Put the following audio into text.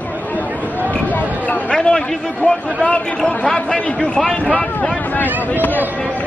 Wenn euch diese kurze Darbietung tatsächlich gefallen hat, freut sich.